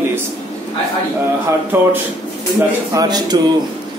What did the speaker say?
Had taught that art to.